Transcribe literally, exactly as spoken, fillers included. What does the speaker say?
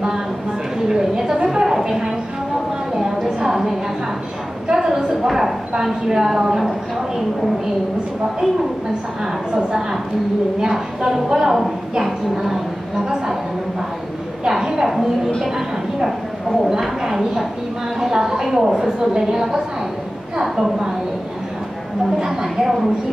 บ้านมากขึ้นเลยเนี่ยจะไม่ค่อยออกไปทานข้าวนอกบ้านแล้วด้วยซ้ำอะไรเงี้ยค่ะ ก็จะรู้สึกว่าแบบบางทีเวลาเราทำกับข้าวเองปรุงเองรู้สึกว่าเอ้ยมันมันสะอาดสดสะอาดดีอะไรเงี้ยเรารู้ว่าเราอยากกินอะไรเราก็ใส่อันนั้นลงไป อยากให้แบบมื้อนี้เป็นอาหารที่แบบโอ้โหร่างกายนี่ happy มากได้รับประโยชน์สุดๆอะไรเงี้ยเราก็ใส่ ค่ะ ลงไปอะไรเงี้ยค่ะ ก็เป็นอาหารที่เรารู้ที่